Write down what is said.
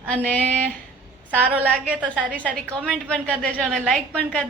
અને સારો લાગે તો સારી સારી કોમેન્ટ પણ કરી દેજો અને લાઈક પણ કરી.